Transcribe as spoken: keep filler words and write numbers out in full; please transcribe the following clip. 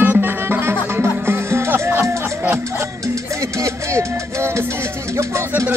Sí, eh, sí, sí, yo puedo sembrar.